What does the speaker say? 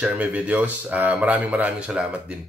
Share my videos. Maraming maraming salamat din.